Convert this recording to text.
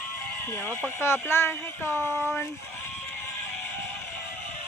เดี๋ยวประกอบร่างให้ก่อน